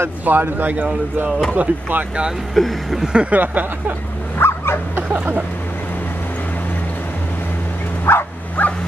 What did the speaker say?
Spiders hanging on as well. Like, fuck, cunt.